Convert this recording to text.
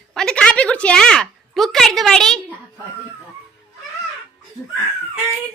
வந்து copy குடிச்சியா? Book எடுத்து படி.